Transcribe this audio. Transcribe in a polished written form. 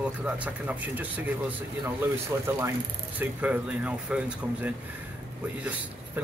Look at that attacking option just to give us, you know, Lewis led the line superbly, you know, Ferns comes in, but you just been